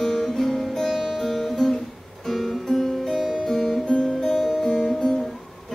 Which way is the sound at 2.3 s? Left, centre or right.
Centre.